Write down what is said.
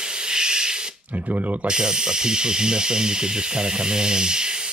And if you wanted to look like a piece was missing, you could just kind of come in and